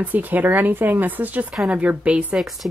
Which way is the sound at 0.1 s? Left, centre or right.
Right.